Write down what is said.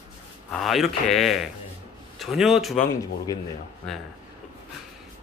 아, 이렇게 네. 전혀 주방인지 모르겠네요. 네.